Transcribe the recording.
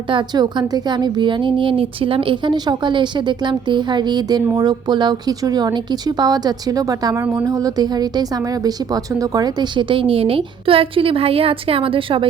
আছে, ওখান থেকে আমি বিরিয়ানি নিয়ে নিচ্ছিলাম। এখানে সকালে এসে দেখলাম তেহারি, দেন মোরগ পোলাও, খিচুড়ি অনেক কিছুই পাওয়া যাচ্ছিল, বাট আমার মনে হলো তেহারিটাই সামেরা বেশি পছন্দ করে, তাই সেটাই নিয়ে নেই। তো অ্যাকচুয়ালি ভাইয়া আজকে আমাদের সবাই।